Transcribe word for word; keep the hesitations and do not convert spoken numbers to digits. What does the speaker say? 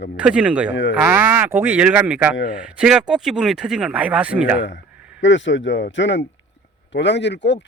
겁니다. 터지는 거요. 예, 예. 아, 그게 열갑니까? 예. 제가 꼭지 부분이 터진 걸 많이 봤습니다. 예. 그래서 이제 저는 도장지를 꼭.